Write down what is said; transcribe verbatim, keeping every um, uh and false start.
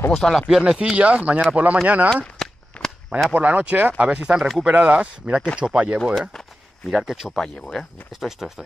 Cómo están las piernecillas mañana por la mañana. Mañana por la noche, a ver si están recuperadas. Mirad qué chopa llevo, eh. Mirad qué chopa llevo, eh. Esto, esto, esto.